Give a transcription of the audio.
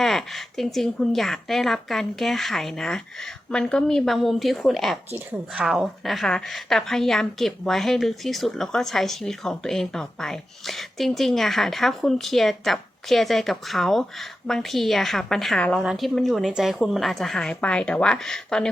จริงๆ คุณอยากได้รับการแก้ไขนะ มันก็มีบางมุมที่คุณแอบคิดถึงเขานะคะ แต่พยายามเก็บไว้ให้ลึกที่สุดแล้วก็ใช้ชีวิตของตัวเองต่อไป จริงๆอะค่ะ ถ้าคุณเคลียร์ใจกับเขา บางทีอะค่ะ ปัญหาเหล่านั้นที่มันอยู่ในใจคุณมันอาจจะหายไป แต่ว่าตอนนี้